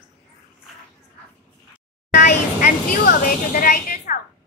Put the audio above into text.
Eyes and flew away to the writer's house.